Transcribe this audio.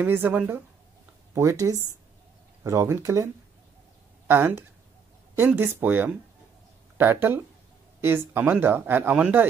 Is Amanda, poet is Robin Klein, and in this poem title is Amanda, and Amanda.